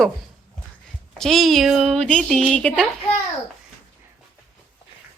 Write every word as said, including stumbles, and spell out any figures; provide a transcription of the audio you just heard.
ચીયુ દીદી કે તો.